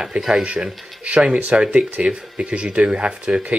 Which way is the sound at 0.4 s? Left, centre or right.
Right.